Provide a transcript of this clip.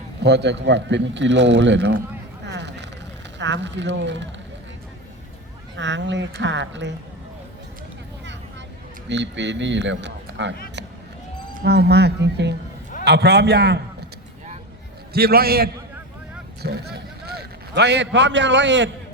พอจะว่าเป็นกิโลเลยเนาะ ค่ะ 3 กิโล หางเลยขาดเลย มีปีนี้แล้วมาก ว่าวมากจริง เอาพร้อมยัง ทีมร้อยเอ็ด สองสาม ร้อยเอ็ดพร้อมยังร้อยเอ็ด